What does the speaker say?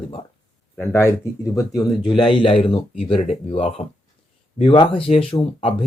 2021 ജൂലൈയിലായിരുന്നു ഇവരുടെ വിവാഹം. വിവാഹശേഷവും അഭയ്.